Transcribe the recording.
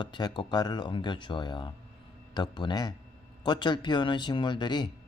포트에 꽃가루를 옮겨 주어요. 덕분에 꽃을 피우는 식물들이